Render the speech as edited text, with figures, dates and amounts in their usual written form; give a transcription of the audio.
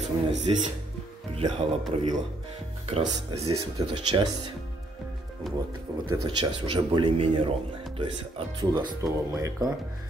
У меня здесь прилегало правило. Как раз здесь вот эта часть, вот эта часть уже более-менее ровная. То есть отсюда с того маяка.